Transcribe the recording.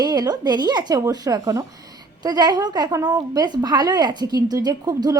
এলো, দেরি আছে অবশ্য এখনও। তো যাই হোক, এখনও বেশ ভালোই আছে, কিন্তু যে খুব ধুলো।